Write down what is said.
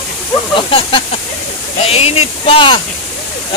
Mainit pa.